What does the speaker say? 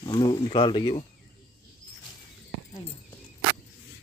Mummy निकाल रही है वो।